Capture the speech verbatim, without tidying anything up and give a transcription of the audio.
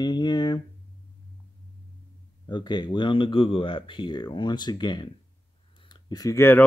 Here. Okay, we're on the Google app here once again. If you get